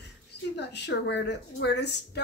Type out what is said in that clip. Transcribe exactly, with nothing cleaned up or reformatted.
She's not sure where to where to start.